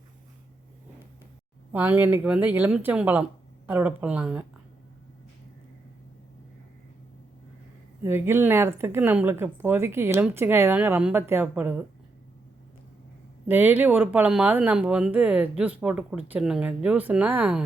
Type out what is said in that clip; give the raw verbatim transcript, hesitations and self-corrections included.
வாங்க, இன்றைக்கி வந்து எலுமிச்சம்பழம் அறுவடை பண்ணலாங்க. வெயில் நேரத்துக்கு நம்மளுக்கு இப்போதைக்கு எலுமிச்சங்காய் தாங்க ரொம்ப தேவைப்படுது. டெய்லி ஒரு பழமாவது நம்ம வந்து ஜூஸ் போட்டு குடிச்சிடணுங்க. ஜூஸ்னால்.